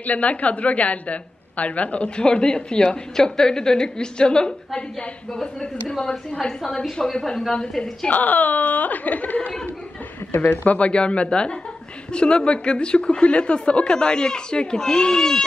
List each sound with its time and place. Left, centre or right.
0.0 s a woman's voice: left
5.9 s a woman's voice: centre
8.1 s a woman's voice: left
10.9 s a woman's voice: left